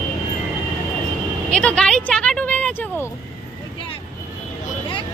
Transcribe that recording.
এ তো গাড়ির চাকা ডুবে গেছে গো।